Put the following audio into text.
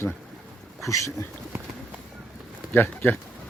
Kuş. Gel gel.